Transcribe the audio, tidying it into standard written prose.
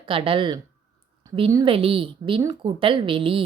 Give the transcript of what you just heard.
கடல். விண்வெளி விண் கூட்டல் வெளி.